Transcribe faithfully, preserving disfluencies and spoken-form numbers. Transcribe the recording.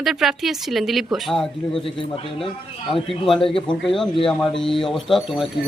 আমাদের প্রার্থী এসেছিলেন দিলীপ ঘোষ। হ্যাঁ, দিলীপ ঘোষকে মাত্র এলাম। আমি পিন্টু ভান্ডারীকে ফোন করলাম যে আমার এই অবস্থা, তোমরা কী।